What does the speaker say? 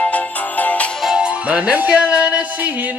Már nem kellene sírni.